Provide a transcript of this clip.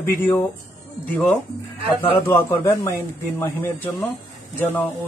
Video দিব, আপনারা দোয়া করবেন মাইনুদ্দিন মাহিমের জন্য, যেন ও।